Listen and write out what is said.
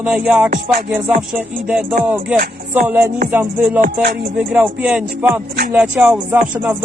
Jak szwagier, zawsze idę do gier. Solenizant w loterii wygrał 5 pan i leciał zawsze na.